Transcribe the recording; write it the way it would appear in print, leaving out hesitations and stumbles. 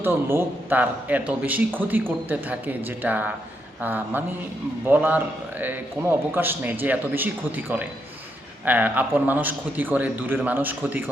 লোক তার এত বেশি ক্ষতি করতে থাকে যেটা মানে বলার কোনো অবকাশ নেই যে এত বেশি ক্ষতি করে। আপন মানুষ ক্ষতি করে, দূরের মানুষ ক্ষতি করে।